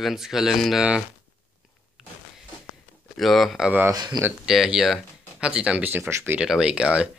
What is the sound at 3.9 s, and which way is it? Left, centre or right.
Speech, right.